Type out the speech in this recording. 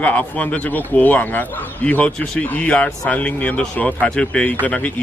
阿富汗的这个国王啊，以后就是1230年的时候，他就被一个那个。